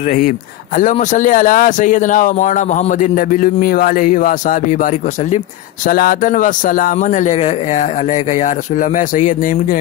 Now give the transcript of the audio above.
रहीम। अल्लाहुम्मा सल्ली अला सय्यदना व मौलाना मुहम्मदिन नबील उम्मी व अलैहि व असहाबिही बारिक वसल्लम। सलातन व सलामन अलैका या रसूलुल्लाह। मैं सैयद नईमुद्दीन।